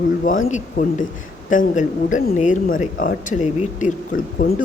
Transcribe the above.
உள்வாங்கிக் கொண்டு தங்கள் உடன் நேர்மறை ஆற்றலை வீட்டிற்குள் கொண்டு.